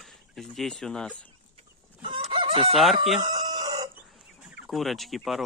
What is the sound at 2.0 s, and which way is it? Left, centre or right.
Chicken, right.